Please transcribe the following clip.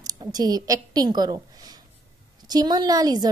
જે એક્ટિંગ કરો. Chimanlal is a